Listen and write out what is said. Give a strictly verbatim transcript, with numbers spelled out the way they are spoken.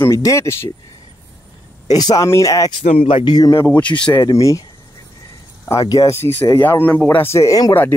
Me did the shit. Ace Amin asked him, like, do you remember what you said to me? I guess he said, yeah, I remember what I said and what I did.